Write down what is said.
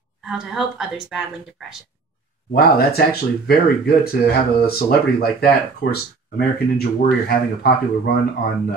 how to help others battling depression. Wow, that's actually very good to have a celebrity like that. Of course, American Ninja Warrior having a popular run on